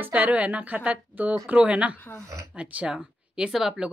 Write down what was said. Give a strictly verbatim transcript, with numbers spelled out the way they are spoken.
Sparrow है ना, खतक तो क्रो है ना। हाँ। अच्छा, ये सब आप लोगों।